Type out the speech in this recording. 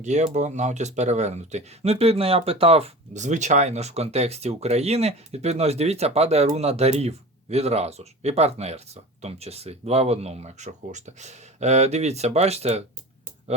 Гебо, Наутіс перевернутий. Ну, відповідно, я питав, звичайно ж, в контексті України. Відповідно, ось дивіться, падає руна дарів відразу ж. І партнерства, в тому числі. Два в одному, якщо хочете. Дивіться, бачите,